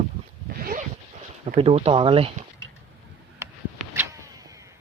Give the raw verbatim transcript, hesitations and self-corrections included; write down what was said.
เราไปดูต่อกันเลย